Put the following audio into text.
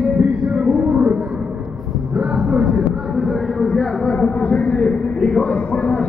Петербург! Здравствуйте, здравствуйте, дорогие друзья, здравствуйте, жители и гости.